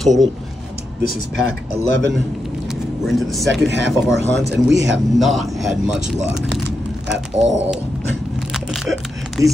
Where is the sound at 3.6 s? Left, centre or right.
Right.